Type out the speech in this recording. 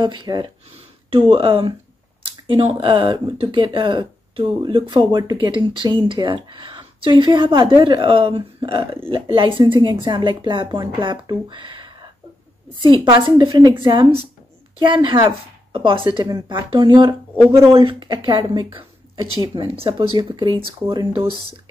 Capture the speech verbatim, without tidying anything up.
Here to um, you know uh, to get uh, to look forward to getting trained here. So if you have other um, uh, licensing exam like PLAB one, PLAB two, see, passing different exams can have a positive impact on your overall academic achievement. Suppose you have a great score in those.